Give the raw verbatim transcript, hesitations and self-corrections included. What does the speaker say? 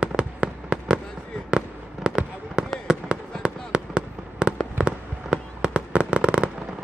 Подожди. А вы где?